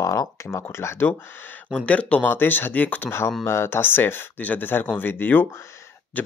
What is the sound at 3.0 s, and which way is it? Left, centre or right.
Speech, left.